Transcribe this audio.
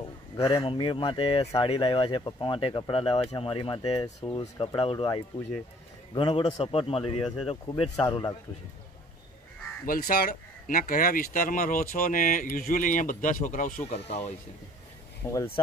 ઘરે મમ્મી માટે સાડી લાવ્યા છે, પપ્પા માટે કપડાં લાવ્યા છે, મારી માટે શૂઝ, કપડાં બધું આપ્યું છે. ઘણો બધો સપોર્ટ મળી રહ્યો છે, તો ખૂબ જ સારું લાગતું છે. વલસાડના કયા વિસ્તારમાં રહો છો અને યુઝ્યુઅલી અહીંયા બધા છોકરાઓ શું કરતા હોય છે? હું વલસાડ.